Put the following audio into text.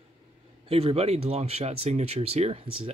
Hey everybody, the Longshot Signatures here. This is